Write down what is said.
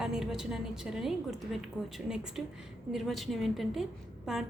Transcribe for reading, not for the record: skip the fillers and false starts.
ఆ నిర్వచనాన్ని ఇచ్చారని గుర్తుపెట్టుకోవచ్చు. నెక్స్ట్ నిర్వచనం ఏంటంటే